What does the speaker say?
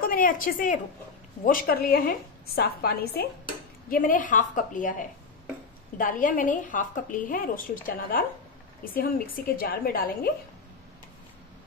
को मैंने अच्छे से वॉश कर लिया है साफ पानी से। ये मैंने हाफ कप लिया है। दालिया मैंने हाफ कप ली है, रोस्टेड चना दाल। इसे हम मिक्सी के जार में डालेंगे।